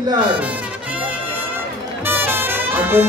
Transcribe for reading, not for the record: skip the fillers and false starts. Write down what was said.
Bailar.